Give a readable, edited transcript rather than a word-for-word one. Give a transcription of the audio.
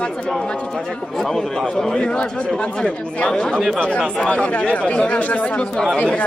Máte deti? Samozrejme. Platíte 20 eur. Vyhráža sa.